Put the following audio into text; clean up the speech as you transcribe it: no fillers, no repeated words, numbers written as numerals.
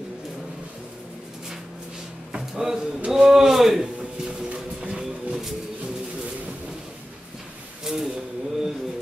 Постой!